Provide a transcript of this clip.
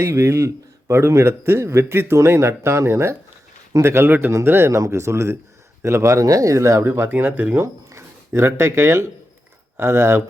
வெயில் படுமிடத்து வெற்றி துணை நட்டான் என இந்த கல்வெட்டு வந்து நமக்கு சொல்லுது. இதில் பாருங்கள், இதில் அப்படியே பார்த்தீங்கன்னா தெரியும், இரட்டை கயல், அதை.